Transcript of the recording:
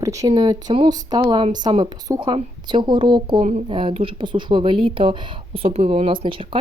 Причиною цьому стала саме посуха цього року, дуже посушливе літо, особливо у нас на Черкащині.